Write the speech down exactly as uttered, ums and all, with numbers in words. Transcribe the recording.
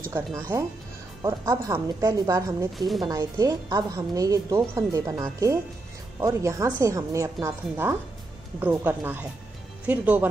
करना है। और अब हमने पहली बार हमने तीन बनाए थे, अब हमने ये दो फंदे बना के और यहाँ से हमने अपना फंदा ड्रॉ करना है, फिर दो।